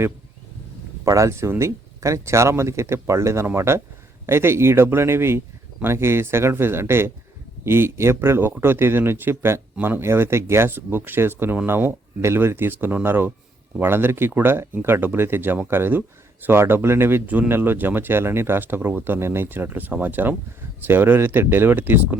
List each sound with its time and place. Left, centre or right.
1.0 s speech: right